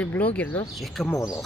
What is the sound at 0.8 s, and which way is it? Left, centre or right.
Speech, centre.